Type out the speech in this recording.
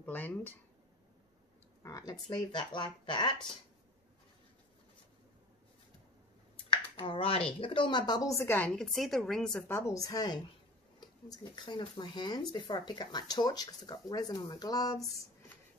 Blend. All right, let's leave that like that. Alrighty, look at all my bubbles again. You can see the rings of bubbles, hey. I'm just going to clean off my hands before I pick up my torch because I've got resin on my gloves.